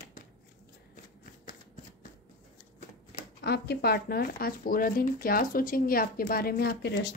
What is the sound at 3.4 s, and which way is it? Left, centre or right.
Speech, left.